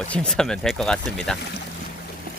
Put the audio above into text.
짐 싸면 될 것 같습니다.